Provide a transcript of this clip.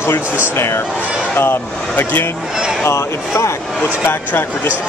Includes the snare. Again, in fact, let's backtrack for just a